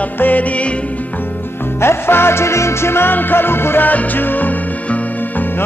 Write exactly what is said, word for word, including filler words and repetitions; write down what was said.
A pedi, è facile, non ci manca lo coraggio.